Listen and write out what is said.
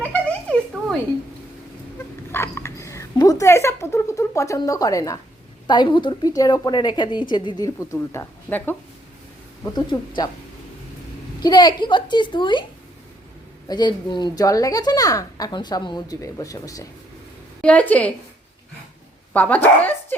রেখে দিয়েছিস তুই? ভূতু এইসব পুতুল পুতুল পছন্দ করে না, তাই ভূতুর পিঠের ওপরে রেখে দিয়েছে দিদির পুতুলটা। দেখো ভূতু চুপচাপ। কিরে, কি করছিস তুই? ওই যে জল লেগেছে না, এখন সব মুছবে বসে বসে। কি হয়েছে? বাবা চলে এসছে।